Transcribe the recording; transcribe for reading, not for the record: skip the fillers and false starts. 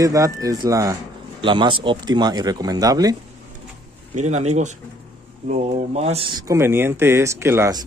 Edad es la más óptima y recomendable. Miren amigos, lo más conveniente es que las